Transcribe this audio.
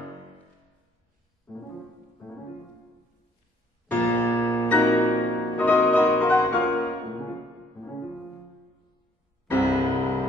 (no speech)